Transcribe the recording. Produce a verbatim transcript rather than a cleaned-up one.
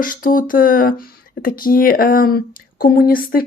Тут е, такі е, комуністичні.